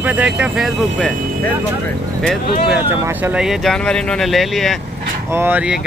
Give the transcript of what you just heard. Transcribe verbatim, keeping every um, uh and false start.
पे देखते हैं, फेसबुक पे? फेसबुक पे। फेसबुक पे। अच्छा माशाल्लाह, ये जानवर इन्होंने ले लिए हैं और ये।